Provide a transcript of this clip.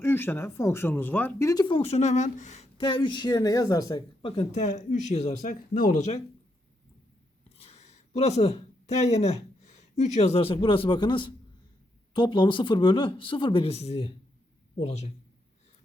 3 tane fonksiyonumuz var. Birinci fonksiyonu hemen T3 yerine yazarsak, bakın T3 yazarsak ne olacak? Burası T yerine 3 yazarsak burası bakınız toplamı 0 bölü 0 belirsizliği olacak.